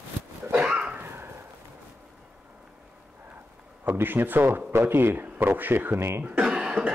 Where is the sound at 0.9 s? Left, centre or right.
Right.